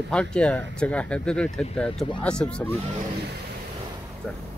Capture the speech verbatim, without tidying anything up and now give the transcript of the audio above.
밝게 제가 해드릴 텐데 좀 아쉽습니다, 여러분. 자.